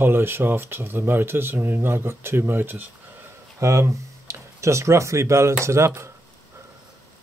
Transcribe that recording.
Hollow shaft of the motors, and we've now got two motors. Just roughly balance it up.